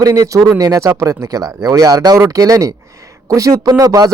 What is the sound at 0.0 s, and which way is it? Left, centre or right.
Speech, right.